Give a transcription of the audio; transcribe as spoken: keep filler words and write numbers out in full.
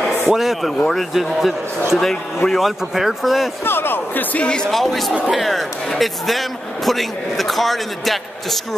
What happened, Warden? Did, did, did they, were you unprepared for that? No, no, because see, he's always prepared. It's them putting the card in the deck to screw.